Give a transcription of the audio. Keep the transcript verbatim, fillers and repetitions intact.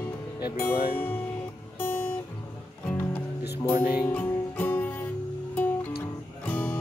Everyone. This morning.